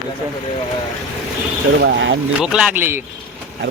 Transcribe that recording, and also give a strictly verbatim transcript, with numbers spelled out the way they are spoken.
भूक लागली.